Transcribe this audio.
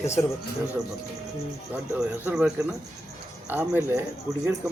ಹೆಸರು ಬಂತು. ಹೆಸರು ಬಂತು, ದೊಡ್ಡ ಹೆಸರು ಬೇಕನ್ನ. ಆಮೇಲೆ ಗುಡಿಗೇರ್.